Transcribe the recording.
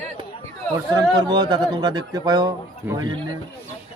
পরিশ্রম করবো যাতে তোমরা দেখতে পাও, ওই জন্যে।